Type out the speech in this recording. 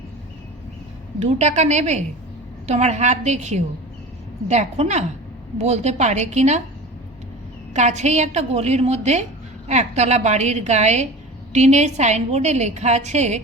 2 টাকা নেবে, তোমার হাত দেখিও, দেখো না বলতে পারে কি না। কাছেই একটা গলির মধ্যে একতলা বাড়ির গায়ে টিনের সাইনবোর্ডে লেখা আছে।